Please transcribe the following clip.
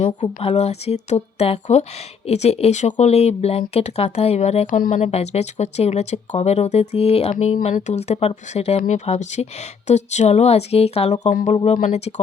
খুব ভালো আছি। তো দেখো, এই যে এই সকল এই ব্ল্যাঙ্কেট কাঁথা এবারে এখন মানে ব্যাচ ব্যাচ করছে, এগুলো হচ্ছে কবে রোদে দিয়ে আমি মানে তুলতে পারবো সেটাই আমি ভাবছি। তো চলো আজকে এই কালো কম্বলগুলো মানে যে।